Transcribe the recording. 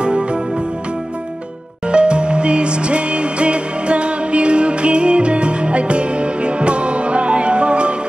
This tainted love you given, I give you all I want.